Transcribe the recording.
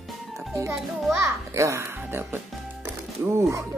Tapi Tinggal dua. Ya, dapat.